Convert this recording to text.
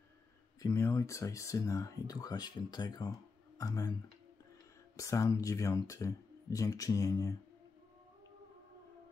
W imię Ojca i Syna, i Ducha Świętego. Amen. Psalm 9. Dziękczynienie.